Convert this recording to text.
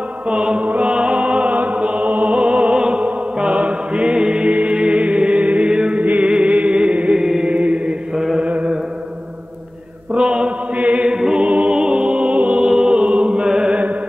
το κράτος κατήργησε. Προσκυνούμε.